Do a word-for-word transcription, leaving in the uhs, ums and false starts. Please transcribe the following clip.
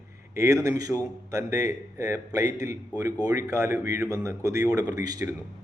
ഏതു നിമിഷവും തന്റെ പ്ലേറ്റിൽ ഒരു കോഴിക്കാല് വീഴുമെന്ന് കൊതിയോടെ പ്രതീക്ഷിച്ചിരുന്നു.